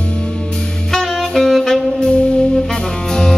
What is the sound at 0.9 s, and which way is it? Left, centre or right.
Saxophone, centre.